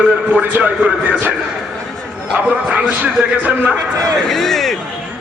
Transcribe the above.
পরিচয় করে দিয়েছেন। আপনারা ধানের শীষ দেখেছেন না?